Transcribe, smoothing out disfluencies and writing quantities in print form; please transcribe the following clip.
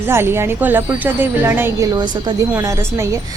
झाली आणि कोल्हापूरच्या देवीला नाही गेलो असं कधी होणारच नाही आहे.